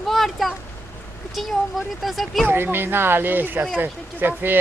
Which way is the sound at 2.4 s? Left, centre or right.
Right.